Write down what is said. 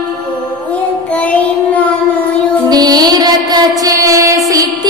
నేరక చేసి.